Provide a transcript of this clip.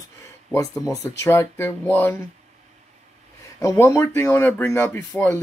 What's the most attractive one? And one more thing I want to bring up before I